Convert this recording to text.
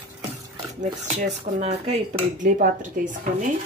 Mix చేసుకున్నాక ఇప్పుడు ఇడ్లీ పాత్ర తీసుకొని.